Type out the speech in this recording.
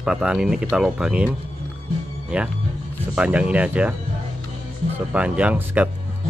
Patahan ini kita lobangin ya, sepanjang ini aja, sepanjang sket.